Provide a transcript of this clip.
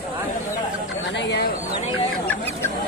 ಮನೆಗೆ.